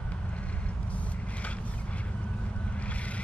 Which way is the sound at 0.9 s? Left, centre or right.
Left.